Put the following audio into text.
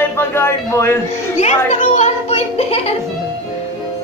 Pag hard boiled. Yes, naka 1 point din.